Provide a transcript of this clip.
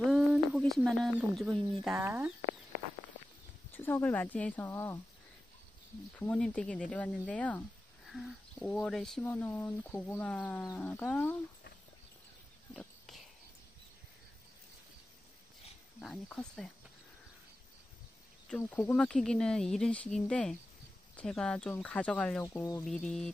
여러분, 호기심 많은 봉주봉입니다. 추석을 맞이해서 부모님 댁에 내려왔는데요. 5월에 심어놓은 고구마가 이렇게 많이 컸어요. 좀 고구마 캐기는 이른 시기인데 제가 좀 가져가려고 미리